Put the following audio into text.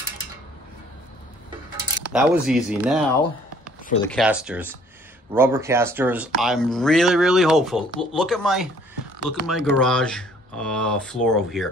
That was easy. Now for the casters, rubber casters. I'm really, really hopeful. Look at my garage floor over here.